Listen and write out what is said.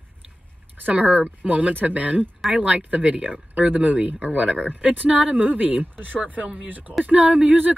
some of her moments have been. I liked the video or the movie or whatever. It's not a movie. It's a short film musical. It's not a musical.